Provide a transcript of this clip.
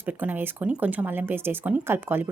పెట్టుకున్న వేసుకొని కొంచెం అల్లం పేస్ట్ వేసుకొని కలుపుకోవాలి. ఇప్పుడు.